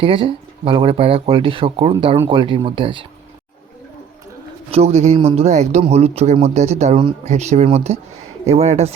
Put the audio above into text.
ঠিক আছে, ভালো করে পায়রা কোয়ালিটির শখ করুন, দারুণ কোয়ালিটির মধ্যে আছে। চোখ দেখে নিন বন্ধুরা, একদম হলুদ চোখের মধ্যে আছে, দারুণ হেডশেপের মধ্যে। এবার একটা।